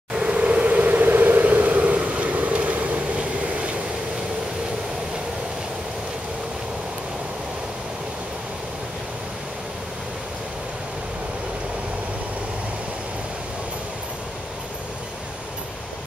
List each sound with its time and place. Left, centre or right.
0.1 s vehicle: right